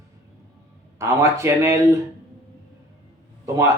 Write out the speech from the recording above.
আমার চ্যানেল তোমার।